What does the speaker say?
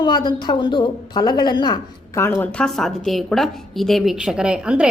ವಾದಂಥ ಒಂದು ಫಲಗಳನ್ನು ಕಾಣುವಂಥ ಸಾಧ್ಯತೆಯು ಕೂಡ ಇದೆ ವೀಕ್ಷಕರೇ. ಅಂದರೆ.